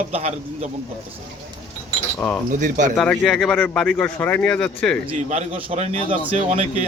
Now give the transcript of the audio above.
দাহার দিন যাপন করতেছে। নদীর পাড়ে। তারা কি একেবারে বাড়িঘর সরাই নিয়ে যাচ্ছে? জি, বাড়িঘর সরাই নিয়ে যাচ্ছে অনেকে।